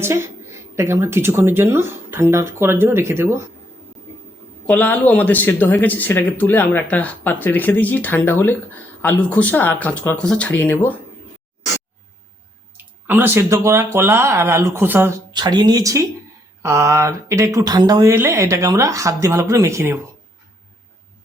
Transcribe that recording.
এটাকে আমরা কিছুক্ষণের জন্য ঠান্ডা করার জন্য রেখে দেবো। কলা আলু আমাদের সেদ্ধ হয়ে গেছে, সেটাকে তুলে আমরা একটা পাত্রে রেখে দিয়েছি। ঠান্ডা হলে আলুর খোসা আর কাঁচকলার খোসা ছাড়িয়ে নেব। আমরা সেদ্ধ করা কলা আর আলুর খোসা ছাড়িয়ে নিয়েছি। আর এটা একটু ঠান্ডা হয়ে এলে এটাকে আমরা হাত দিয়ে ভালো করে মেখে নেব।